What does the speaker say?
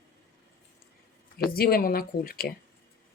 Розділимо на кульки.